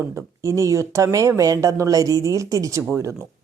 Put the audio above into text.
ഇനി യുദ്ധമേ വേണ്ടെന്നുള്ള രീതിയിൽ തിരിച്ചു പോരുന്നു.